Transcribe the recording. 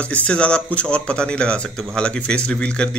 इससे ज़्यादा आप कुछ और पता नहीं लगा सकते। हालांकि फेस रिवील कर दिया।